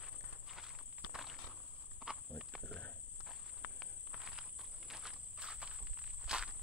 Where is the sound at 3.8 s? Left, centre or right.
Centre.